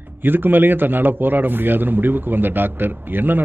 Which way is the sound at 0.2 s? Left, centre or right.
Right.